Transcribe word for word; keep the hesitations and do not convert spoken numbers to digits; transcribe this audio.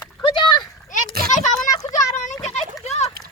খুঁজো। এক জায়গায় পাবো না, খুঁজো, আরো অনেক জায়গায় খুঁজো।